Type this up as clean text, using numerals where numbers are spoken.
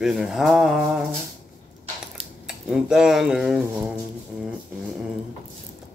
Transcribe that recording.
Been high. Thunder.